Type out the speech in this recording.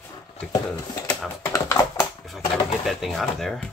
Because if I can ever get that thing out of there.